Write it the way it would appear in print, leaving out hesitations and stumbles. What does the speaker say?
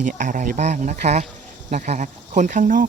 มีอะไรบ้างนะคะ คนข้างนอก